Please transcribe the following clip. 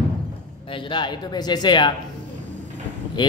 Sudah, itu PCC ya.